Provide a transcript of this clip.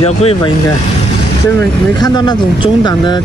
较贵吧，应该。这没看到那种中档的。